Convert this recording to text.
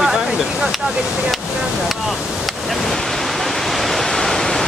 We found him. You not dug anything else around us?